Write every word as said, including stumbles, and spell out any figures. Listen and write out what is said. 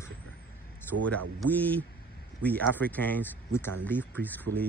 Africa, so that we, we Africans, we can live peacefully.